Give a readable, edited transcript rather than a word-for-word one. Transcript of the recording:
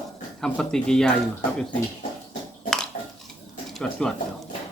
ทำปฏิกิริยาอยู่ครับ FC จวดจวดอยู่